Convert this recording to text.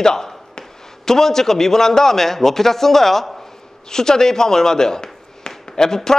2다. 두 번째 거 미분한 다음에 로피탈 쓴 거야. 숫자 대입하면 얼마 돼요? F'